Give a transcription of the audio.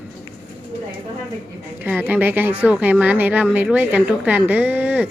ค่ะ จังใดก็ให้โชคให้หมานให้ร่ำให้รวยกันทุกท่านเด้อ